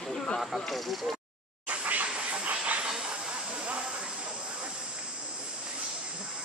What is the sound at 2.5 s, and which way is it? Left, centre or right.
Train, right.